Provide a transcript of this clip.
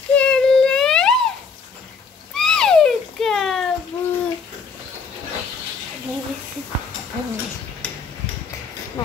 Peekaboo.